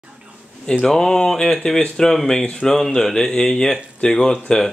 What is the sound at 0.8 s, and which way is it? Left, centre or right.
Speech, centre.